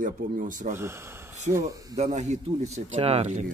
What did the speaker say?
Я помню, он сразу все до ноги тулится и под ноги Чарлик.